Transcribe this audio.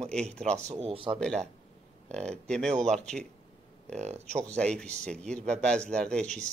Ehtirası olsa belə, demək olar ki, çox zəif hiss eləyir və bəzilərdə heç hiss.